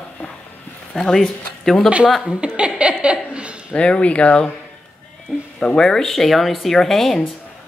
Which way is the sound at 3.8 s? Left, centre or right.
Left.